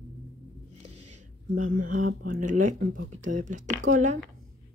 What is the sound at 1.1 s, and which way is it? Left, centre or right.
Speech, right.